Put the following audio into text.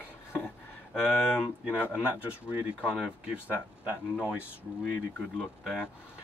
You know, and that just really kind of gives that nice, really good look there.